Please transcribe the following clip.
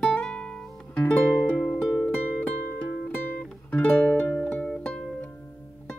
(no speech)